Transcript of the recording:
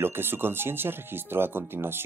Lo que su conciencia registró a continuación.